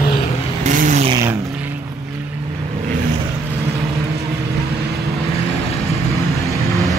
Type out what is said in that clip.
(no speech)